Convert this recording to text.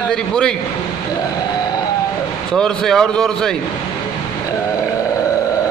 तेरी पूरी, जोर से और जोर से।